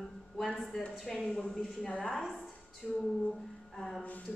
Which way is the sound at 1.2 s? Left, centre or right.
Centre.